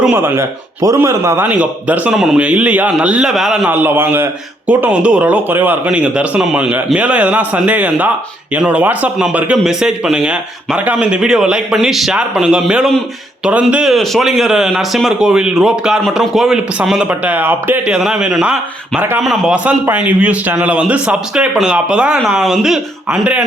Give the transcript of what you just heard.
பொறுமை தாங்க. பொறுமை இருந்தால் தான் நீங்கள் தரிசனம் பண்ண முடியும். இல்லையா நல்ல வேலை நாளில் வாங்க, கூட்டம் வந்து ஓரளவு குறைவாக இருக்கும், நீங்கள் தரிசனம் பண்ணுங்க. மேலும் எதனா சந்தேகம் இருந்தால் என்னோட வாட்ஸ்அப் நம்பருக்கு மெசேஜ் பண்ணுங்கள். மறக்காமல் இந்த வீடியோவை லைக் பண்ணி ஷேர் பண்ணுங்கள். மேலும் தொடர்ந்து சோளிங்கர் நரசிம்மர் கோவில் ரோப் கார் மற்றும் கோவில் சம்மந்தப்பட்ட அப்டேட் எதனா வேணும்னா மறக்காமல் நம்ம வசந்த் பயணி வியூஸ் சேனலை வந்து சப்ஸ்கிரைப் பண்ணுங்கள். அப்போ தான் நான் வந்து அன்றைய